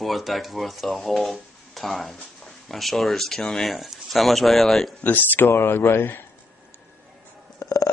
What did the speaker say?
Forth, back and forth the whole time. My shoulder is killing me. Not much, but I got like this scar like right here.